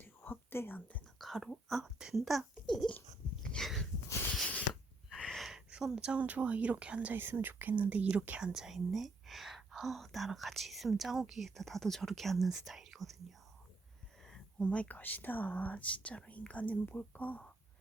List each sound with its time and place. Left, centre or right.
0.0 s whispering: left
1.2 s speech: centre
2.6 s babbling: centre
3.6 s dog: centre
5.4 s a sound: centre
5.8 s speech: centre
6.2 s speech: right
7.1 s speech: right
8.5 s speech: centre
14.6 s speech: centre